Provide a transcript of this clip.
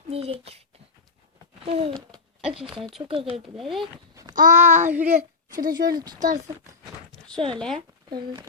Diyecek. Arkadaşlar, çok özür dilerim. Aa, şuraya şurada şöyle tutarsın. Şöyle. Şöyle.